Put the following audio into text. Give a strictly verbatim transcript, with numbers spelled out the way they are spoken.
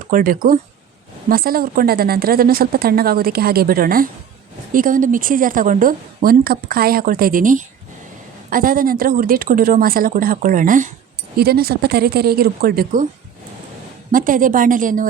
ಹುರ್ಕೊಳ್ಬೇಕು. ಮಸಾಲ ಹುರ್ಕೊಂಡಾದ ನಂತರ ಅದನ್ನು ಸ್ವಲ್ಪ ತಣ್ಣಗಾಗೋದಕ್ಕೆ ಹಾಗೆ ಬಿಡೋಣ. ಈಗ ಒಂದು ಮಿಕ್ಸಿ ಜಾರ್ ತಗೊಂಡು ಒಂದು ಕಪ್ ಕಾಯಿ ಹಾಕ್ಕೊಳ್ತಾ ಇದ್ದೀನಿ. ಅದಾದ ನಂತರ ಹುರಿದಿಟ್ಕೊಂಡಿರೋ ಮಸಾಲ ಕೂಡ ಹಾಕ್ಕೊಳ್ಳೋಣ. ಇದನ್ನು ಸ್ವಲ್ಪ ತರಿ ತರಿಯಾಗಿ ರುಬ್ಕೊಳ್ಬೇಕು. ಮತ್ತು ಅದೇ ಬಾಣಲೆಯನ್ನು.